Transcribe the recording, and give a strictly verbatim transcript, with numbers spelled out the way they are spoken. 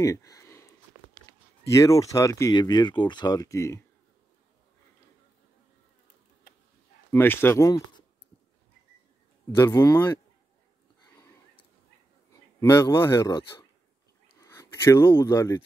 Երրորդ հարկի եւ երկրորդ հարկի մեջտեղում դրվում է մեղվահեռաց, пчелоудалитель։